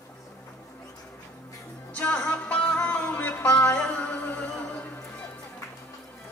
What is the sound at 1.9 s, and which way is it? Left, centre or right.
Music, centre.